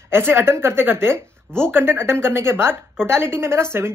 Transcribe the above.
ऐसे अटेम्प्ट करते करते वो कंटेंट अटेम्प्ट करने के बाद टोटलिटी में मेरा 70।